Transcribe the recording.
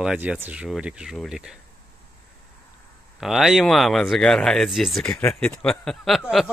Молодец, жулик, жулик. Ай, мама загорает здесь, загорает.